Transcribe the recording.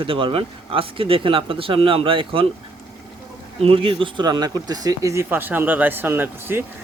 খেতে পারবেন। আজকে দেখেন আপনাদের সামনে আমরা এখন মুরগির গোস্ত রান্না করতেছি। এই যে পাশে আমরা রাইস রান্না করছি।